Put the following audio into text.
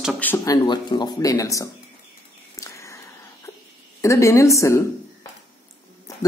Construction and working of Daniell cell. In the Daniell cell, the